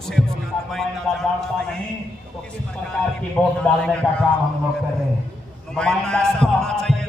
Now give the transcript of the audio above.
से उसका नुमाइंदा जानता नहीं तो किस प्रकार की वोट डालने का काम हम लोग कर रहे हैं। नुमाइंदा ऐसा होना चाहिए।